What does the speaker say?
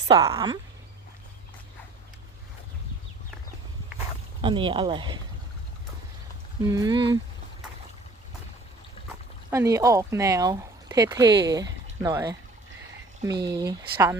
3อันนี้อะไร อันนี้ออกแนวเท่ๆหน่อย มีชั้น